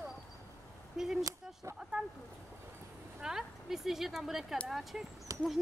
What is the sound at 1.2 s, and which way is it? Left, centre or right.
Speech, right.